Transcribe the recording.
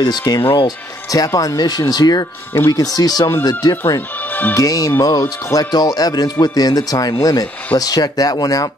This game rolls. Tap on missions here, and we can see some of the different game modes. Collect all evidence within the time limit. Let's check that one out.